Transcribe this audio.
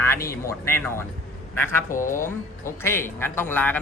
นี่หมดแน่นอนนะครับผม โอเค งั้นต้องลากัน